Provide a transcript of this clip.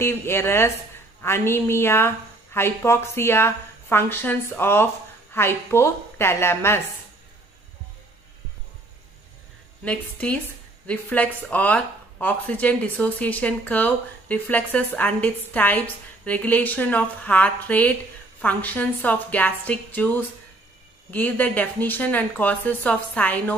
Errors, anemia, hypoxia, functions of hypothalamus. Next is reflex or oxygen dissociation curve, reflexes and its types, regulation of heart rate, functions of gastric juice, give the definition and causes of cyanosis.